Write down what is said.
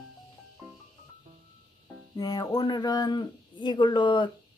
네, 오늘은 이걸로.